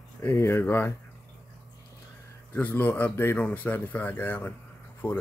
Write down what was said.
Hey everybody, just a little update on the 75 gallon for the